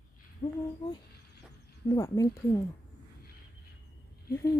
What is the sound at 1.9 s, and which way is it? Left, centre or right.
Speech, centre.